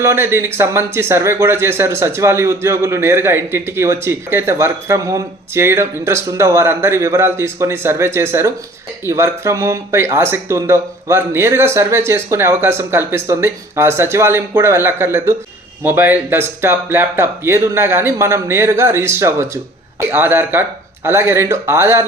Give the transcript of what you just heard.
లోనే దీనికి సంబంధించి సర్వే కూడా చేశారు. సచివాలయ ఉద్యోగులు నేరుగా ఇంటింటికి వచ్చి అయితే work from home చేయడం ఇంట్రెస్ట్ ఉందో వారందరి వివరాలు తీసుకొని సర్వే చేశారు. ఈ work from home పై ఆసక్తి ఉందో వారు నేరుగా సర్వే చేసుకునే అవకాశం కల్పిస్తుంది. ఆ సచివాలయం కూడా వెళ్ళక్కర్లేదు. Mobile, desktop, laptop ఏది ఉన్నా కానీ మనం నేరుగా రిజిస్టర్ అవ్వచ్చు. ఆధార్ కార్డ్, అలాగే రెండు ఆధార్.